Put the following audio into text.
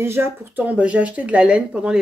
Déjà, pourtant, j'ai acheté de la laine pendant les